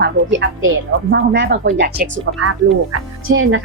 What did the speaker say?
ความรู้ที่อัปเดตแล้วคุณพ่อคุณแม่บางคนอยากเช็คสุขภาพลูกค่ะ เช่นนะคะ